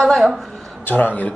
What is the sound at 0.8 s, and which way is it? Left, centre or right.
Speech, left.